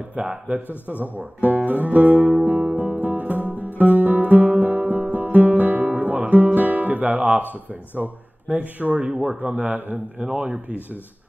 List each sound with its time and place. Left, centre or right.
0.1 s speech: right
0.9 s speech: left
1.4 s speech: right
2.7 s music: right
8.0 s speech: right
9.7 s a man's voice: right